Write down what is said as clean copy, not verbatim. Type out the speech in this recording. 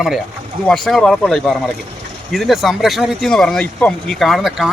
പാറമടയാണ്. ഇത് വർഷങ്ങൾ പഴക്കമുള്ള ഈ പാറമടയ്ക്ക്. ഇതിന്റെ സംരക്ഷണ ഭിത്തി എന്ന് പറഞ്ഞാൽ ഇപ്പം ഈ കാണുന്ന.